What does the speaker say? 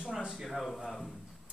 I want to ask you how.